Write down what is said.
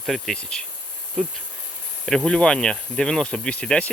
3000. Тут регулювання 90-210.